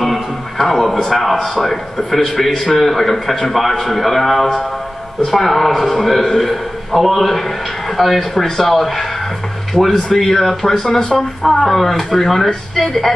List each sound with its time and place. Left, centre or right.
0.0 s music: centre
1.1 s a man's voice: centre
9.8 s speech: left
10.1 s speech: centre